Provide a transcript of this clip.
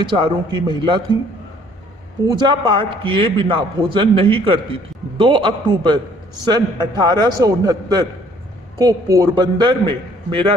विचारों की महिला थी। पूजा पाठ किए बिना भोजन नहीं करती थी। 2 अक्टूबर सन 1869 को पोरबंदर में मेरा